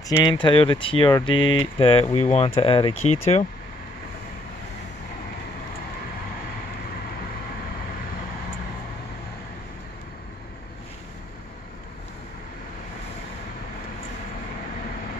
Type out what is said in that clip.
Toyota TRD that we want to add a key to.